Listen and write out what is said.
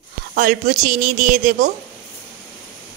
অল্প চিনি দিয়ে দেব।